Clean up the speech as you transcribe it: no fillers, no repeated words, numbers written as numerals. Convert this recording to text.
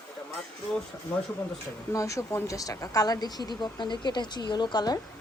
এটা মাত্র 950 টাকা। 950 টাকা। কালার দেখিয়ে দিব আপনাদেরকে। এটা হচ্ছে ইয়েলো কালার।